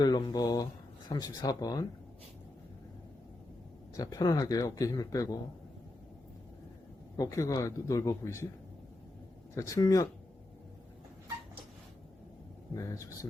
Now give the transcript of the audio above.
넘버 34번. 자, 편안하게 어깨 힘을 빼고. 어깨가 넓어 보이지? 자, 측면. 네, 좋습니다.